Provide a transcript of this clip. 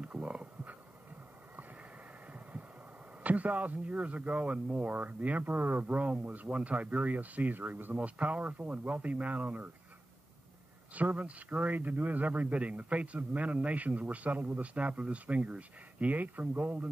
Globe. 2,000 years ago and more, the Emperor of Rome was one Tiberius Caesar. He was the most powerful and wealthy man on earth. Servants scurried to do his every bidding. The fates of men and nations were settled with a snap of his fingers. He ate from golden